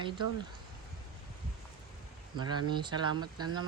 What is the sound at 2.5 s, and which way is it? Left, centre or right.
Speech, centre.